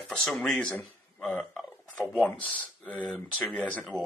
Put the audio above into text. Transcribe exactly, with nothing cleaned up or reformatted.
For some reason, uh, for once, um, two years into all